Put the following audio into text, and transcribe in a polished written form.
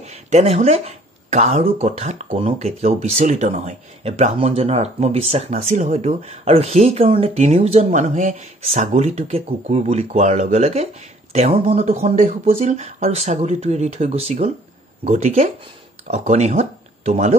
তেনেহ'লে কাৰো কথাত কোনো কেতিয়াও বিচলিত নহয়। ব্ৰাহ্মণজনৰ আত্মবিশ্বাস নাছিল হয়তো, আৰু সেইকাৰণে তিনিওজন মানুহে ছাগলীটোকে কুকুৰ বুলি কোৱাৰ লগে লগে তেওঁৰ মনতো সন্দেহ উপজিল আৰু ছাগলীটো এৰি থৈ গুচি গ'ল। গতিকে অকণিহঁত, তোমালোক।